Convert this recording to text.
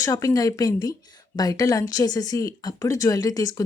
Shopping అయిపోయింది. బయట lunch చేసేసి అప్పుడు జ్యువెలరీ తీసుకుందాం.